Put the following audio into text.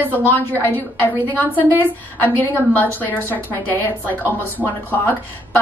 The laundry, I do everything on Sundays. I'm getting a much later start to my day. It's like almost 1 o'clock.